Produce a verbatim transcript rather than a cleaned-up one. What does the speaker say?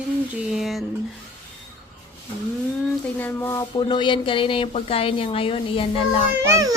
Jin. Hmm, tingnan mo. Puno yan kanina yung pagkain niya ngayon. Iyan na lang. Konti.